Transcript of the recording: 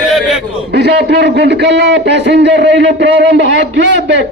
Bijapur ಗುಂಡ್ಕಲ್ಲ passenger ರೈಲು ಪ್ರಾರಂಭ ಆಗ್ಲೇಬೇಕು.